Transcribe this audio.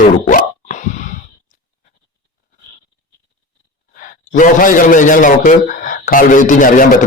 കൊടുക്കുക. ഇത് ഓഫായി കിടന്നു കഴിഞ്ഞാൽ നമുക്ക് കാൾ വെയിറ്റിംഗ് അറിയാൻ പറ്റും.